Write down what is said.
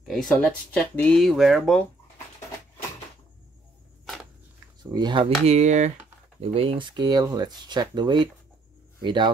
Okay, so let's check the wearable. So we have here the weighing scale. Let's check the weight without.